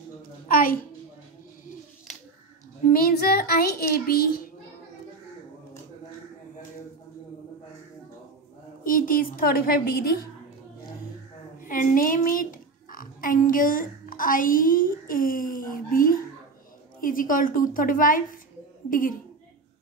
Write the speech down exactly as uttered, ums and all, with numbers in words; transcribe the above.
I. Measure I A B, it is thirty-five degree and name it angle I A B is equal to thirty-five degree.